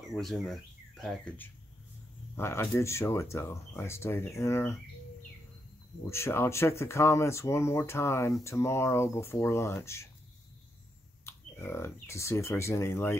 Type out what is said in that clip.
Was in the package. I did show it though. I stayed to enter. I'll check the comments one more time tomorrow before lunch to see if there's any late.